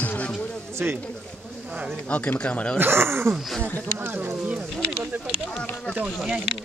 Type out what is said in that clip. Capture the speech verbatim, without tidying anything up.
Sí. Ah, ok, me cámara ahora.